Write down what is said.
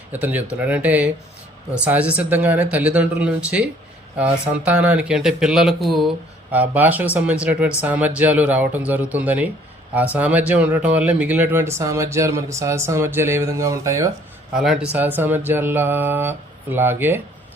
ఇతను చెప్తున్నాడు. అంటే సహజ సిద్ధంగానే తల్లిదండ్రుల నుంచి సంతానానికి, అంటే పిల్లలకు ఆ భాషకు సంబంధించినటువంటి సామర్థ్యాలు రావటం జరుగుతుందని, ఆ సామర్థ్యం ఉండటం వల్లే మిగిలినటువంటి సామర్థ్యాలు మనకి సహజ సామర్థ్యాలు ఏ విధంగా ఉంటాయో అలాంటి సహజ సామర్థ్యాల లాగే.